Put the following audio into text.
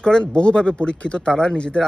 করেন, বহুভাবে পরীক্ষিত, তারা নিজেদের।